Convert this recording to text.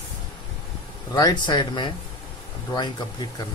Right side में drawing complete करना।